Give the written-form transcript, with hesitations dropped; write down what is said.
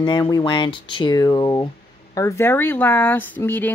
And then we went to our very last meeting.